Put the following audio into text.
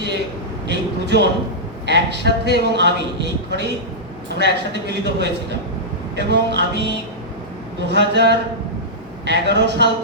এই দুজন একসাথে এবং আমি এই ঘরেই আমরা একসাথে মিলিত হয়েছিলাম। এবং আমি 2011 সাল।